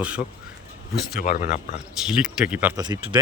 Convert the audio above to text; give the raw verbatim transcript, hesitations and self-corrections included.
দর্শক বুঝতে পারবেন আপনার ঝিলিকটা কি পারতাছে একটু।